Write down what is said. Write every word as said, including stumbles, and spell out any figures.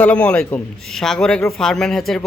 আসসালামু আলাইকুম, সাগর agro farm and হ্যাচের।